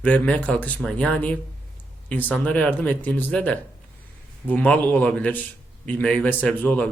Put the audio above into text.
Vermeye kalkışmayın. Yani insanlara yardım ettiğinizde de bu mal olabilir, bir meyve sebze olabilir.